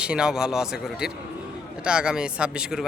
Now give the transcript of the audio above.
সিনাও ভালো আছে গরুটির। এটা আগামী 26 কুরবানি।